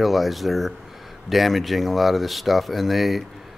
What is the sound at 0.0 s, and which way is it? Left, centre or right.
Speech, centre.